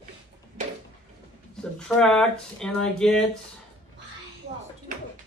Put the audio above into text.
Subtract, and I get